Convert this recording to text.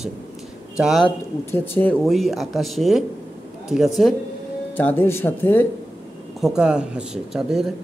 চাঁদ উঠেছে ওই আকাশে, ঠিক আছে, চাঁদের সাথে খোকা হাসে, চাঁদের।